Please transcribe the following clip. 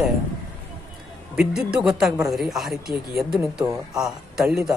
ಬಿದ್ದಿದ್ದು ಗೊತ್ತಾಗಬಾರ್ದ್ರಿ. ಆ ರೀತಿಯಾಗಿ ಎದ್ದು ನಿಂತು ಆ ತಳ್ಳಿದ.